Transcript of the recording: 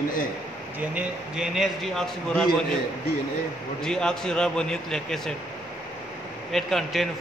DNA. DNA is deoxyribonucleic DNA, what is deoxyribonucleic acid. It contains